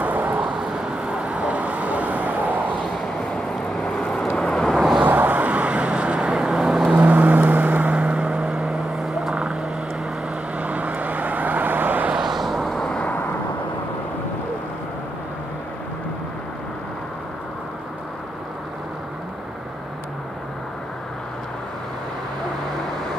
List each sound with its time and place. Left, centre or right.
0.0 s vehicle: right
1.0 s vehicle: right
3.8 s vehicle: left
4.4 s vehicle: centre
4.7 s vehicle: centre
5.0 s vehicle: right; by 6.9 s centre
6.9 s vehicle: right
9.3 s frog: right
10.6 s vehicle: right
12.2 s vehicle: centre
12.7 s vehicle: centre